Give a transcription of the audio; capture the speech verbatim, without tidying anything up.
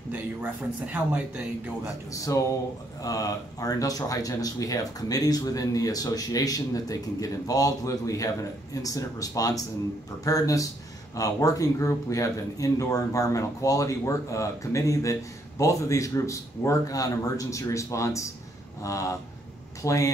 That you referenced, and how might they go about doing that? So uh, our industrial hygienists, we have committees within the association that they can get involved with. We have an incident response and preparedness uh, working group. We have an indoor environmental quality work uh, committee that both of these groups work on emergency response uh, plans.